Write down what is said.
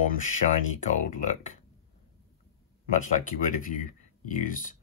Warm, shiny gold look, much like you would if you used